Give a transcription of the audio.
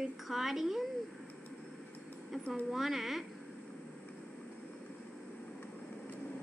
Cardigan if I want it.